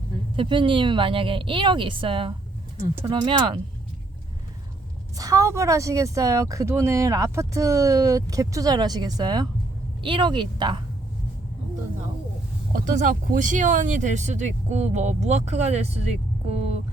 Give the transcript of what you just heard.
대표님 만약에 1억이 있어요. 그러면 사업을 하시겠어요? 그 돈을 아파트 갭 투자를 하시겠어요? 1억이 있다. 어떤 사업? 어떤 사업, 고시원이 될 수도 있고 뭐 무아크가 될 수도 있고.